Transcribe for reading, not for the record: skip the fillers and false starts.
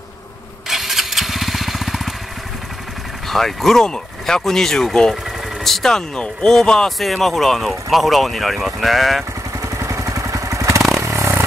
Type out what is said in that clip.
はい、グロム125チタンのオーバー製マフラーのマフラー音になりますね。